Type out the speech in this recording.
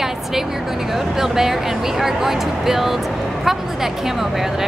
Guys, today we are going to go to Build-A-Bear and we are going to build probably that camo bear that I